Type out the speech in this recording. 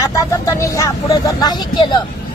आता जर त्यांनी ह्या पुढे जर नाही केलं.